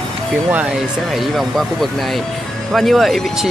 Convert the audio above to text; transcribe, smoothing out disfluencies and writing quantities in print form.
Phía ngoài sẽ phải đi vòng qua khu vực này. Và như vậy vị trí.